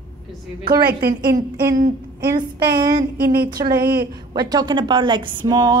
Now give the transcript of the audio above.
'Cause even Correct. In Spain, in Italy, we're talking about like small.